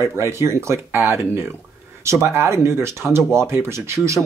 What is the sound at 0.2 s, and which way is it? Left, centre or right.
Speech, right.